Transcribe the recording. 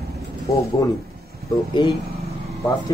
ও গণিত। তো এই পাঁচটি।